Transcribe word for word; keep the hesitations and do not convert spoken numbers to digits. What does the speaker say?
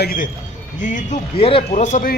ಆಗಿದೆ. ಇದು ಬೇರೆ ಪುರಸಭೆ.